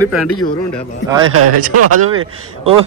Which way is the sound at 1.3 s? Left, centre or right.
Right.